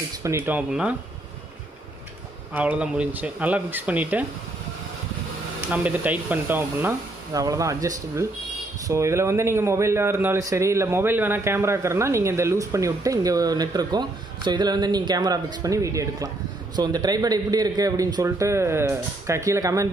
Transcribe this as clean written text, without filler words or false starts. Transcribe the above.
Fix பண்ணிட்டோம் அப்படின்னா அவ்வளோதான், முடிஞ்சுச்சு. நல்லா ஃபிக்ஸ் பண்ணிவிட்டு நம்ம இதை டைட் பண்ணிட்டோம் அப்படின்னா அது அவ்வளோதான், அட்ஜஸ்டபிள். ஸோ இதில் வந்து நீங்கள் மொபைலாக இருந்தாலும் சரி, இல்லை மொபைல் வேணால் கேமரா இருக்கிறனா நீங்கள் இந்த லூஸ் பண்ணி விட்டு இங்கே நெட் இருக்கும். ஸோ இதில் வந்து நீங்கள் கேமரா ஃபிக்ஸ் பண்ணி வீடியோ எடுக்கலாம். ஸோ இந்த ட்ரைபேட் எப்படி இருக்குது அப்படின்னு சொல்லிட்டு கீழே கமெண்ட்.